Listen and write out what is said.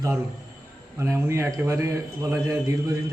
দারুণ, মানে উনি একেবারে বলা যায় দীর্ঘদিন।